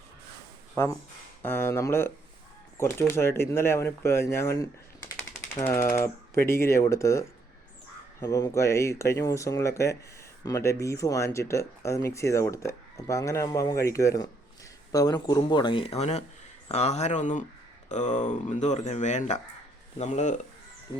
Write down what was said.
അപ്പം നമ്മൾ കുറച്ച് ദിവസമായിട്ട് ഇന്നലെ അവന് ഞാൻ പെഡിഗ്രിയാണ് കൊടുത്തത്. അപ്പം ഈ കഴിഞ്ഞ ദിവസങ്ങളിലൊക്കെ മറ്റേ ബീഫ് വാങ്ങിച്ചിട്ട് അത് മിക്സ് ചെയ്താണ് കൊടുത്തത്. അപ്പോൾ അങ്ങനെ ആകുമ്പോൾ അവൻ കഴിക്കുമായിരുന്നു. ഇപ്പോൾ അവന് കുറുമ്പ് തുടങ്ങി. അവന് ആഹാരമൊന്നും എന്തു പറഞ്ഞാൽ വേണ്ട. നമ്മൾ.